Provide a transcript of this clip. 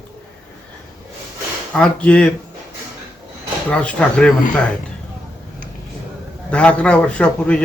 आज जे राज ठाकरे म्हणतायत, 10-11 वर्षापूर्वी.